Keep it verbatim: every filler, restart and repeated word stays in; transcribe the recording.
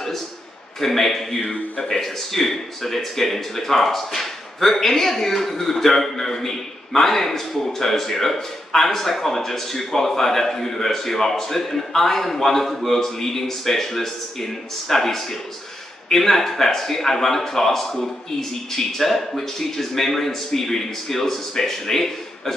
Can make you a better student. So let's get into the class. For any of you who don't know me, my name is Paul Tosio. I'm a psychologist who qualified at the University of Oxford, and I am one of the world's leading specialists in study skills. In that capacity, I run a class called Easy Cheetah, which teaches memory and speed reading skills especially, as